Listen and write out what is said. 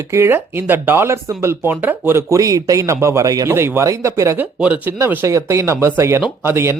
கீழே இந்த dollar simple போன்ற ஒரு குறியீட்டை நம்ம வரையணும். இதை வரைந்த பிறகு ஒரு சின்ன விஷயத்தை நம்ம செய்யணும். அது என்ன?